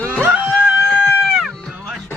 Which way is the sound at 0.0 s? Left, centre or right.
Left.